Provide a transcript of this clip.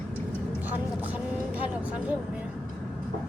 พันกับคันเพื่อนผมเลยนะ